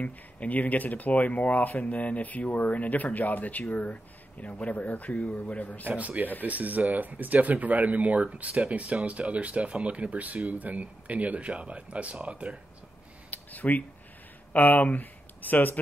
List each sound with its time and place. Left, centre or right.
0.0 s speech: left
5.9 s speech: right
13.3 s a sound: left
14.5 s speech: left